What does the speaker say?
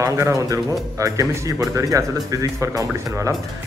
ஸ்ட்ராங்கராக வந்துருக்கும் கெமிஸ்ட்ரியை பொறுத்த வரைக்கும், as well as physics for competition வேணாம்.